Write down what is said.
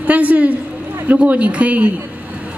但是如果你可以。